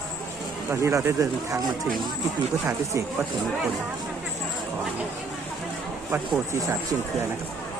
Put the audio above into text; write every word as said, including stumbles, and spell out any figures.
ตอนนี้เราได้เดินทางมาถึงพิธีพุทธาภิเษกวัตถุมงคล ของ วัดโพธิ์ศรีสาเชียงเครือนะครับ